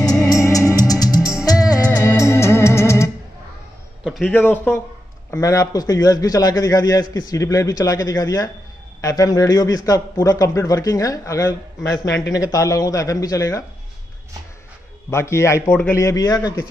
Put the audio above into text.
तो ठीक है दोस्तों, अब मैंने आपको इसको USB चला के दिखा दिया है, इसकी CD player भी चला के दिखा दिया है, FM radio भी इसका पूरा कंप्लीट वर्किंग है। अगर मैं इसमें एंटीना के तार लगाऊँ तो FM भी चलेगा। बाकी ये आईपॉड के लिए भी है, अगर किसी